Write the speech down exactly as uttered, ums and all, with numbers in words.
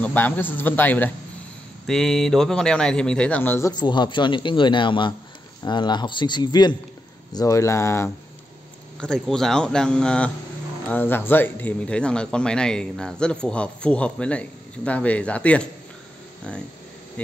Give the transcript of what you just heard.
Bám cái vân tay vào đây. Thì đối với con Dell này thì mình thấy rằng là rất phù hợp cho những cái người nào mà à, là học sinh sinh viên, rồi là các thầy cô giáo đang à, à, giảng dạy, thì mình thấy rằng là con máy này là rất là phù hợp, phù hợp với lại chúng ta về giá tiền. Đấy.